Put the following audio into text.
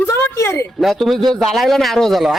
বুঝাবো কি রে? না, তুমি যে জ্বালাইলে না আরো জ্বালাও।